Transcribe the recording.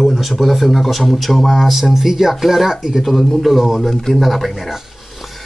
Bueno, se puede hacer una cosa mucho más sencilla, clara y que todo el mundo lo entienda a la primera.